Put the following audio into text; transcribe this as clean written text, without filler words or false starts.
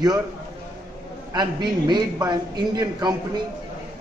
Here and being made by an Indian company.